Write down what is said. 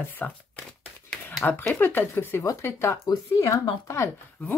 Ça. Après, peut-être que c'est votre état aussi, hein, mental. Vous.